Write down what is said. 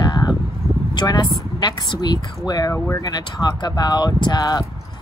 Join us next week where we're going to talk about